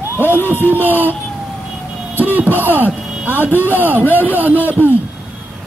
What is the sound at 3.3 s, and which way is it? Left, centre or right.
Speech, left.